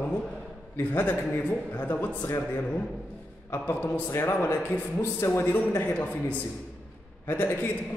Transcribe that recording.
اللي في هذاك ال niveau، هذا هو التصغير ديالهم. Appartement صغيرة ولكن في مستوى ديالهم من ناحية la finition. هذا أكيد.